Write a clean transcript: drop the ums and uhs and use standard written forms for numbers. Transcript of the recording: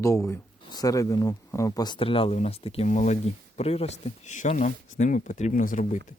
Всередину постріляли у нас такі молоді прирости. Що нам з ними потрібно зробити?